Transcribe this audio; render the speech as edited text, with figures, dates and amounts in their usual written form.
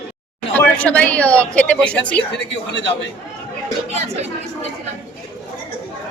এখন সবাই খেতে বসেছি। ওখানে যাবে।